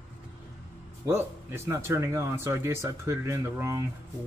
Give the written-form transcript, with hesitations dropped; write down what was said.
Well, it's not turning on, so I guess I put it in the wrong